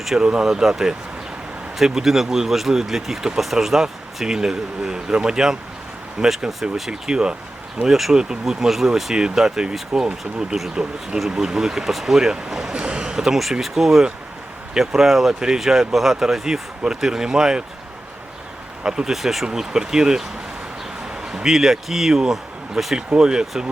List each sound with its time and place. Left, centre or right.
0.0 s speech: centre
7.1 s speech: centre
7.9 s speech: centre
18.8 s speech: centre
19.1 s speech: centre
21.3 s a man's voice: centre